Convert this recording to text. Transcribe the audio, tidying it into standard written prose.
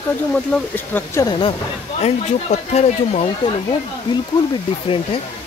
का जो मतलब स्ट्रक्चर है ना, एंड जो पत्थर है, जो माउंटेन है, वो बिल्कुल भी डिफरेंट है।